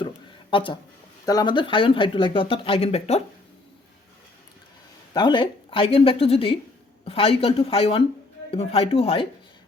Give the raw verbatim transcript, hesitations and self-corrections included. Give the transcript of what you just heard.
আচ্ছা, তাহলে আমাদের phi one phi two লাগবে, অর্থাৎ আইগেন ভেক্টর। তাহলে আইগেন ভেক্টর যদি phi equal to phi one এবং ফাই টু হয়।